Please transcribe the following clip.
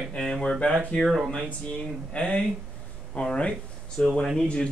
And we're back here on 19A. All right. So what I need you to